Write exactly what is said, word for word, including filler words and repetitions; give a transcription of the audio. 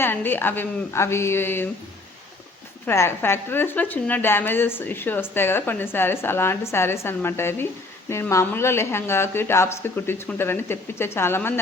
అండి. అవి అవి ఫ్యా ఫ్యాక్టరీస్లో చిన్న డ్యామేజెస్ ఇష్యూ వస్తాయి కదా కొన్ని శారీస్, అలాంటి శారీస్ అనమాట ఇవి. నేను మామూలుగా లెహంగాకి, టాప్స్కి కుట్టించుకుంటారని తెప్పించా. చాలామంది.